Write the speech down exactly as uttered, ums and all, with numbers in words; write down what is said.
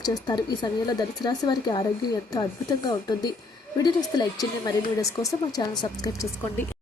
చేస్తారు. ఈ సమయంలో ధనుసు రాశి వారికి ఆరోగ్యం ఎంతో అద్భుతంగా ఉంటుంది. వీడియో నచ్చితే లైక్ చేయండి. మరిన్ని వీడియోస్ కోసం మా ఛానల్ సబ్స్క్రైబ్ చేసుకోండి.